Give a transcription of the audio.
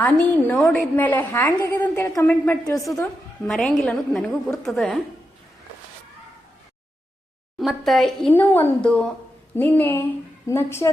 ಮನಿ ನೋಡಿದ ಮೇಲೆ ಹ್ಯಾಂಗಾಗ್ಯದ ಅಂತೇಳಿ ಕಮೆಂಟ್ ಮಾಡಿ ತಿಳಿಸೋದು ಮರೆಯಂಗಿಲ್ಲ ಅನ್ನೋದು ನನಗೂ ಗುರ್ತದ. ಮತ್ತು ಇನ್ನೂ ಒಂದು, ನಿನ್ನೆ ನಕ್ಷತ್ರ.